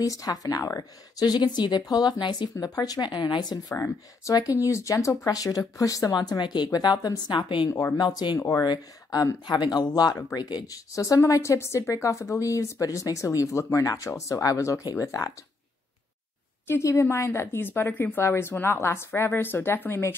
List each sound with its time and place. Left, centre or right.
0.0 s speech: left
2.1 s speech: left
2.6 s a woman's voice: left
3.7 s a woman's voice: left
6.1 s a woman's voice: left
7.3 s a woman's voice: left
8.0 s a woman's voice: left
8.4 s a woman's voice: left
9.5 s speech: left
16.6 s a woman's voice: left